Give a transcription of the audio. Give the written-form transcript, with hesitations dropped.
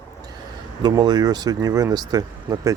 Думали його сьогодні винести на 5.